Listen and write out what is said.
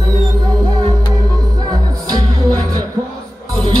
See you at the crossroads.